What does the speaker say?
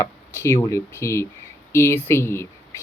Q หรือ P E 4